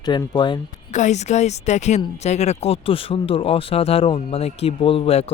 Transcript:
Train point. Guys guys দেখেন জায়গাটা কত সুন্দর, অসাধারণ, মানে কি বলবো এক।